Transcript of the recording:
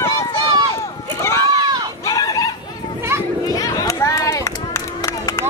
All right.